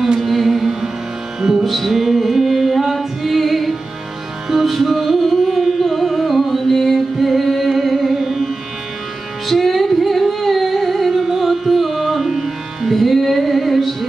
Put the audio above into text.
বসে আছি কুসুম বনেতে, সে ঢেউয়ের মতন ভেসে।